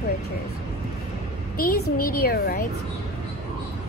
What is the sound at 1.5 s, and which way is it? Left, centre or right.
A woman's voice, left.